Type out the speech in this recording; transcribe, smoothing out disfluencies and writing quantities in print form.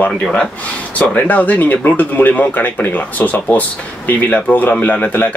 வாரண்டியோட. So ரெண்டாவது நீங்கள் Bluetooth மூலியமாகவும் கனெக்ட் பண்ணிக்கலாம். ஸோ சப்போஸ் டிவியில் ப்ரோக்ராம் இல்லாத நேரத்தில்.